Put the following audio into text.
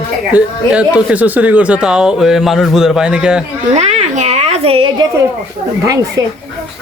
এত কিছু চুরি করছে, তাও মানুষ বুঝতে পায়নি কে? না, হ্যাঁ, আছে, এটা তো ভাঙছে।